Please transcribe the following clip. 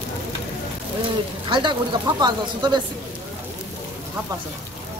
갈다가 우리가 바빠서 수습했어. 바빠서.